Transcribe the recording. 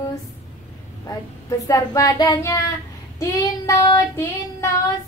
Besar badannya dino dinosaurus.